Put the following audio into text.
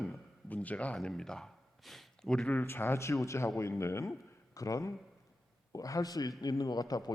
문제가 아닙니다. 우리를 좌지우지하고 있는 그런 할 수 있는 것 같아.